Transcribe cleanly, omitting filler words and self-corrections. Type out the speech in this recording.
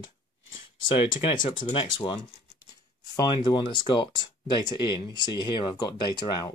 So to connect it up to the next one, find the one that's got data in. You see here I've got data out.